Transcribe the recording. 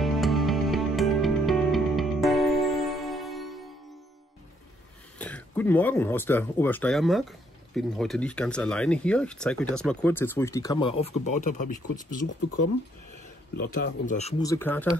Guten Morgen aus der Obersteiermark. Bin heute nicht ganz alleine hier. Ich zeige euch das mal kurz. Jetzt, wo ich die Kamera aufgebaut habe, habe ich kurz Besuch bekommen. Lotta, unser Schmusekater.